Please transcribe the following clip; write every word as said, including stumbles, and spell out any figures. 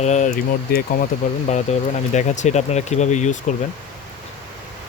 Remote দিয়ে কমাতে পারবেন, বাড়াতে পারবেন। আমি দেখাচ্ছি এটা আপনারা কীভাবে ইউজ করবেন।